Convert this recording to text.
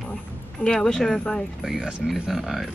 Yeah, what's your best life? Oh, you asking me this time? All right.